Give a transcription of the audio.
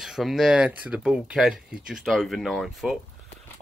From there to the bulkhead is just over 9 foot.